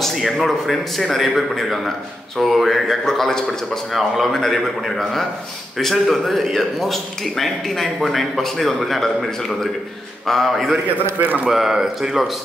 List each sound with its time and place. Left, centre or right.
0.1 s a man's voice: centre
11.1 s speech: right
11.4 s speech: centre